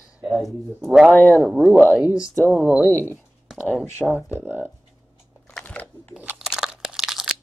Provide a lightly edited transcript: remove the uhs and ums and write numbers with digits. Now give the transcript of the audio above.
Yeah, you just Ryan Rua, he's still in the league. I am shocked at that.